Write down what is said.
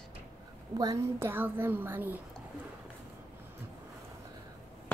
1,000 money.